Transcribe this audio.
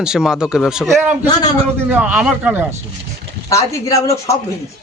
সে মাদকের ব্যবসা করে। এরকম কিছু কোনোদিন আমার কানে আসেনি। তাই গ্রামের লোক সব ভেঙেছে।